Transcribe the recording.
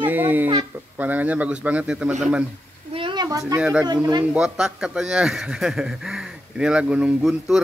Ini pemandangannya bagus banget nih teman-teman. Di sini ada Gunung Botak katanya. Inilah Gunung Guntur.